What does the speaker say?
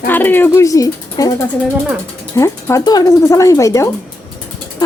আরে খুশি। আমার কাছে পাইবা না? হ্যাঁ, তোমার কাছে তো সালামি পাই, দাও।